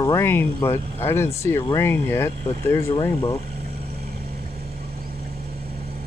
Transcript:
Rain, but I didn't see it rain yet, but there's a rainbow.